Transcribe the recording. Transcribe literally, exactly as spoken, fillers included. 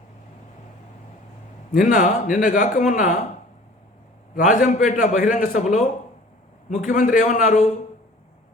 నిన్న నిన్న కాక మొన్న రాజంపేట బహిరంగ సభలో ముఖ్యమంత్రి ఏమన్నారు?